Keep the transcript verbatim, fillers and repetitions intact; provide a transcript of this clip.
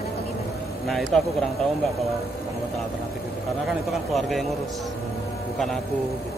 Atau gimana? Nah, itu aku kurang tahu, Mbak, kalau pengobatan alternatif itu, karena kan itu kan keluarga yang ngurus, bukan aku gitu.